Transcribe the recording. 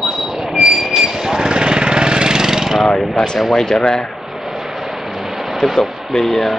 Rồi chúng ta sẽ quay trở ra, tiếp tục đi.